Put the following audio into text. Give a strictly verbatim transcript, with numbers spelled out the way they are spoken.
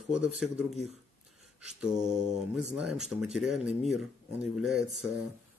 Отхода всех других, что мы знаем, что материальный мир, он является